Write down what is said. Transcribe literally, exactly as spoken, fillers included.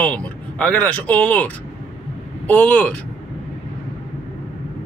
Olmur. Ay qardaş, olur. Olur.